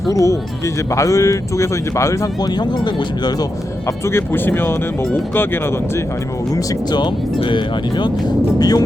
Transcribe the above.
도로 이게 이제 마을 쪽에서 이제 마을 상권이 형성된 곳입니다. 그래서 앞쪽에 보시면은 뭐 옷가게라든지 아니면 뭐 음식점, 네, 아니면 뭐 미용.